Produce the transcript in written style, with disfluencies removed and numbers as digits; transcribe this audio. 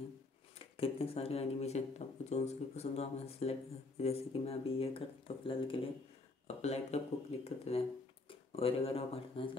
कितने सारे एनिमेशन आपको जो भी पसंद हो आप यहाँ सेलेक्ट कर सकते हैं। जैसे कि मैं अभी ये कर सकता हूँ, फिलहाल के लिए अप्लाई पर आपको क्लिक कर देना है। और अगर आप हटाना